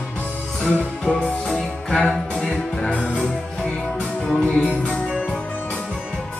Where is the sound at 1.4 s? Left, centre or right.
Centre.